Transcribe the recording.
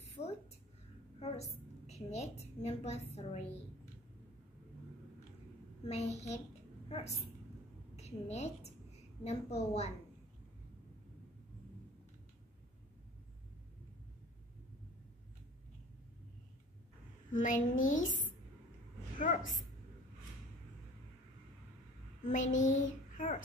Foot hurts. Connect number 3. My head hurts. Connect number 1. My knees hurts. My knee hurts.